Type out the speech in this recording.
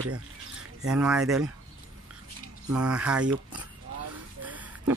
Yan mga idol. Mga hayop.